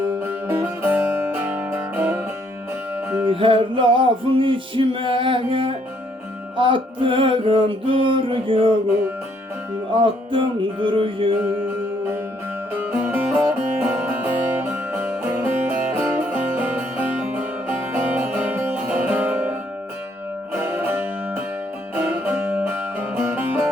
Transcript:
Her lafın içime attım duruyor, attım duruyor.